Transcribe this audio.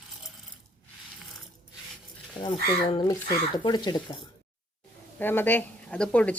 അപ്പോൾ നമുക്കിതൊന്ന് മിക്സിയിലിട്ട് പൊടിച്ചെടുക്കാം. അപ്പോൾ അത് പൊടിച്ച്.